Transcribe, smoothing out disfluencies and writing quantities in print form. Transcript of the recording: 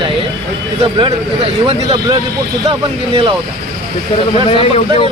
आहे. तिचा blood, even तिचा ब्लड रिपोर्ट सुद्धा आपण नेला होता. शेतकऱ्याचं म्हणणं आहे योग्य.